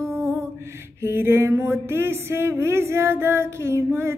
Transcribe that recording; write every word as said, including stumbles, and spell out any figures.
हीरे मोती से भी ज़्यादा कीमत।